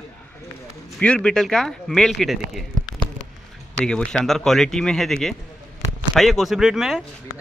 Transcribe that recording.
Pure beetle का mail kit है। देखिए देखिए वो शानदार क्वालिटी में है। देखिए भाई ये कौन सी ब्रीड में है?